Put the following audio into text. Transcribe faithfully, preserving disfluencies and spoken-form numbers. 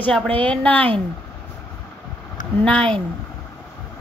છે આપણે nine. Nine.